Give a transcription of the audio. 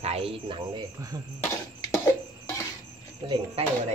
ฉายหนังเลย เร่งไฟบ่ได้